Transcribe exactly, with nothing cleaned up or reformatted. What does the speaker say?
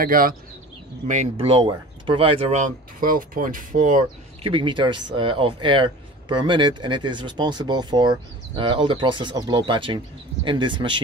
Mega main blower. It provides around twelve point four cubic meters uh, of air per minute, and it is responsible for uh, all the process of blow patching in this machine.